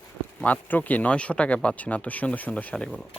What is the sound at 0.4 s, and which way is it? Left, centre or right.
Speech, left.